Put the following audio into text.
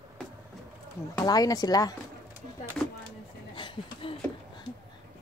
Nakalayo na sila. Tatawanan sila.